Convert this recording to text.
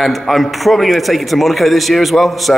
And I'm probably going to take it to Monaco this year as well. So